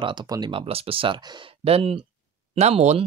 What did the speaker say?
ataupun 15 besar. Dan namun